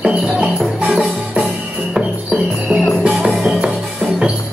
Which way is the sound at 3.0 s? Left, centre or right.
Right.